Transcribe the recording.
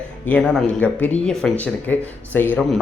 ஏன்னா நாங்கள் இங்கே பெரிய ஃபங்க்ஷனுக்கு செய்கிறோம்.